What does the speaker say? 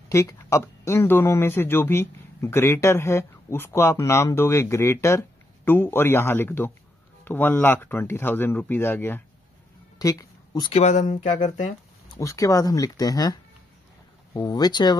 ठीक, अब इन दोनों में से जो भी ग्रेटर है उसको आप नाम दोगे ग्रेटर 2 और यहां लिख दो, तो 1,20,000 रुपीज आ गया। ठीक, उसके बाद हम क्या करते हैं, उसके बाद हम लिखते हैं which